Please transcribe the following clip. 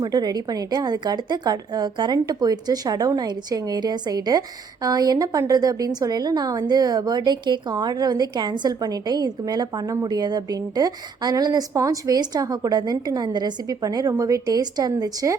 மட்டும் ரெடி பண்ணிவிட்டேன். அதுக்கு அடுத்து கரண்ட்டு போயிடுச்சு, ஷட் டவுன் ஆயிடுச்சு எங்கள் ஏரியா சைடு. என்ன பண்ணுறது அப்படின்னு சொல்லல நான் வந்து பர்த்டே கேக் ஆர்டரை வந்து கேன்சல் பண்ணிட்டேன், இதுக்கு மேலே பண்ண முடியாது அப்படின்ட்டு. அதனால் இந்த ஸ்பாஞ்ச் வேஸ்ட் ஆகக்கூடாதுன்ட்டு நான் இந்த ரெசிபி பண்ணேன். ரொம்பவே டேஸ்ட்டாக இருந்துச்சு.